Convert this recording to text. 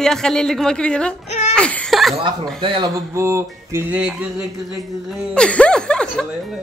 يا خلي اللقمة كبيرة. يلا آخر واحدة، يلا بوبو. كغي كغي كغي كغي. يلا يلا.